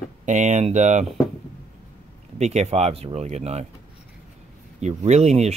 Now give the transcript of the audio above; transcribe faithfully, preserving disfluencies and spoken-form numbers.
And uh, the B K five is a really good knife. You really need a